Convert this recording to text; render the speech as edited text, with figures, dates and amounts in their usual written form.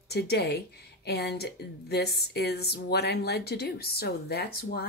today, and this is what I'm led to do. So that's why.